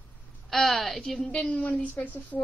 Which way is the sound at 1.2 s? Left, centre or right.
Centre.